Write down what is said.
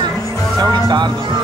Siamo in ritardo.